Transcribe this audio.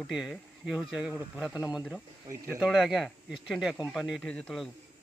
ଇଏ ହେଉଛି ଆଜ୍ଞା ଗୋଟେ ପୁରାତନ ମନ୍ଦିର। ଯେତେବେଳେ ଆଜ୍ଞା East India company ଏଠି ଯେତେବେଳେ।